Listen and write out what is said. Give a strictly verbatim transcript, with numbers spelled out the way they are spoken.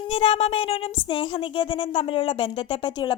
കുഞ്ഞിരാമമേനോനും സ്നേഹനികേതനും തമ്മിലുള്ള ബന്ധത്തെപ്പറ്റിയുള്ള.